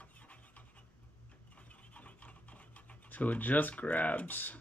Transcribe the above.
So it just grabs.